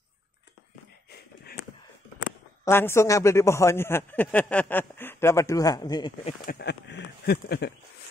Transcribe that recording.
Langsung ngambil di pohonnya. Dapat dua nih.